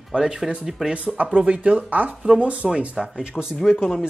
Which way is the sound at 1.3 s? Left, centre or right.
Right.